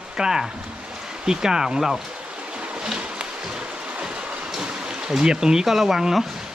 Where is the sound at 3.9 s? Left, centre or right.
Right.